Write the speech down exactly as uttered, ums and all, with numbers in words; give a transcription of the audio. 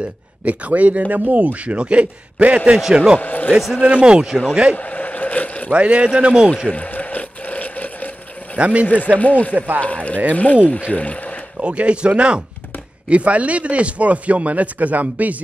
They create an emulsion, okay? Pay attention, look, this is an emulsion, okay? Right there is an emulsion. That means it's emulsified, emulsion. Okay, so now, if I leave this for a few minutes, 'cause I'm busy.